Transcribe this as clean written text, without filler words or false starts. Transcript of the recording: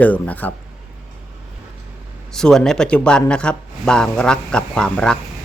ดิมนะครับ ส่วนในปัจจุบันนะครับ บางรักกับความรัก